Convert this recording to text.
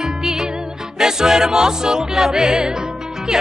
De su hermoso clavel.